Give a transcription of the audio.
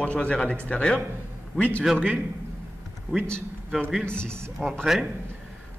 On va choisir à l'extérieur 8,8,6. Entrée.